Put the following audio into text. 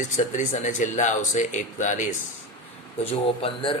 36 અને છેલ્લા આવશે 41. તો જુઓ, 15.